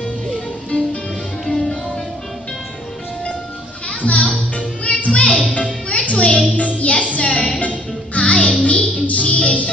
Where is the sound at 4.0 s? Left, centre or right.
Left.